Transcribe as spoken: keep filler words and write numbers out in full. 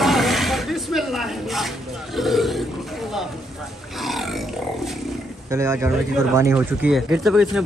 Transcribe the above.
चलो यार जानवर की कुर्बानी हो चुकी है। गिरते वक्त इसने।